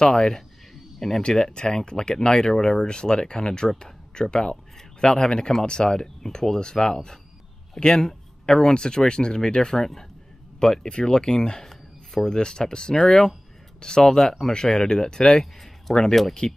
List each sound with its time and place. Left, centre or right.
0.0 s speech: left
0.9 s speech: centre
1.5 s speech: left
2.9 s speech: left